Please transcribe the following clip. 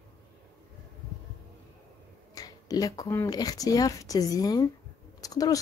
لكم الاختيار في التزيين، تقدروا.